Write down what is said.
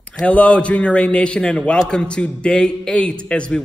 Hello, Junior A Nation, and welcome to day 8 as we